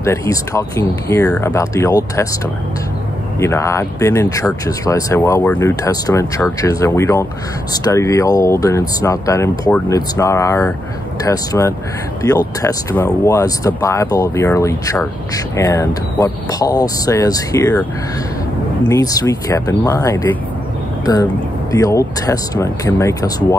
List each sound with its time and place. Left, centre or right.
0.0 s speech: centre
3.3 s speech: centre
18.9 s speech: centre